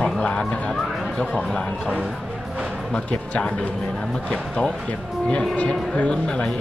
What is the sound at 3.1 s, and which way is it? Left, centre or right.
Speech, left.